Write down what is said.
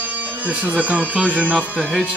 This is the conclusion of the H.